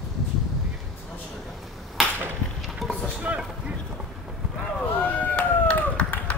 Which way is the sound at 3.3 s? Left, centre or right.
Right.